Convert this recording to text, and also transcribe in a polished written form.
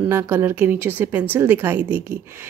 Colour के नीचे से पेंसिल दिखाई देगी।